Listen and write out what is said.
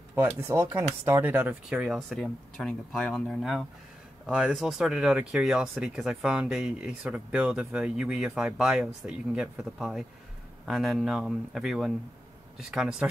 But this all kind of started out of curiosity. I'm turning the Pi on there now. This all started out of curiosity because I found a sort of build of a UEFI BIOS that you can get for the Pi, and then everyone just kind of started.